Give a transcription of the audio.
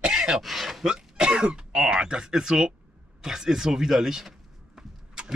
Oh, das ist so widerlich.